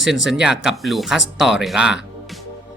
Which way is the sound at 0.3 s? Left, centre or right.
Centre.